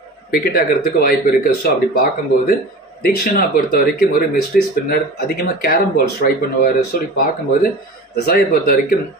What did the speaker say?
Wicket ஆகிறதுக்கு வாய்ப்பு இருக்குது. ஸோ அப்படி பார்க்கும்போது தீக்ஷனா பொறுத்த வரைக்கும் ஒரு மிஸ்ட்ரி ஸ்பின்னர், அதிகமாக கேரம் பால் ஸ்ட்ரைக் பண்ணுவார். ஸோ அப்படி பார்க்கும்போது தசாயை பொறுத்த வரைக்கும்